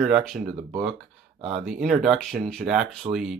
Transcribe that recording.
Introduction to the book. The introduction should actually